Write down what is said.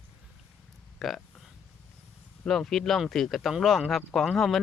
ก็ ลองผิดลองถูกก็ต้องลองครับ ของเฮามัน